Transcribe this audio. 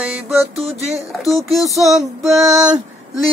طيبة جئتك صبا.